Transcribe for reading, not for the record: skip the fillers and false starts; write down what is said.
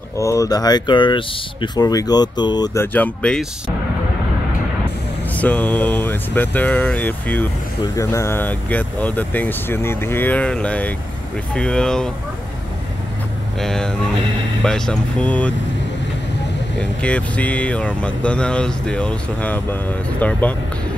All the hikers before we go to the jump base. So it's better if you were gonna get all the things you need here, like refuel and buy some food in KFC or McDonald's. They also have a Starbucks.